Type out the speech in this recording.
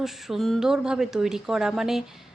সুন্দরভাবে তৈরি করা, মানে।